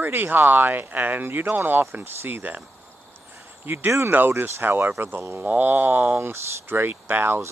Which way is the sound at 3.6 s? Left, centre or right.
Right.